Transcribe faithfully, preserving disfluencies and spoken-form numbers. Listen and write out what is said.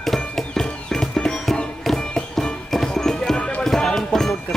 Time कौन note कर?